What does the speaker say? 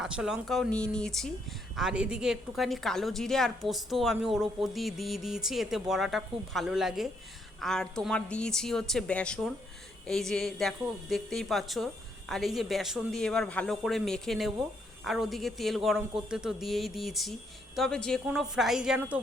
কাঁচা লঙ্কাও নিয়ে নিয়েছি। আর এদিকে একটুখানি কালো জিরে আর পোস্তও আমি ওর ওপর দিয়ে দিয়ে দিয়েছি, এতে বড়াটা খুব ভালো লাগে। আর তোমার দিয়েছি হচ্ছে বেসন, এই যে দেখো দেখতেই পাচ্ছ। আর এই যে বেসন দিয়ে এবার ভালো করে মেখে নেব। আর ওদিকে তেল গরম করতে তো দিয়েই দিয়েছি। তবে যে কোনো ফ্রাই যেন তো।